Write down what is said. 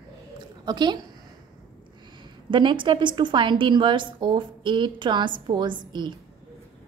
Okay. The next step is to find the inverse of A transpose A.